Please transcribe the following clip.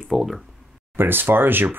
folder. But as far as your